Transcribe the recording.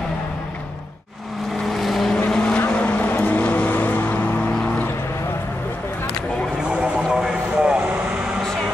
Unico motory.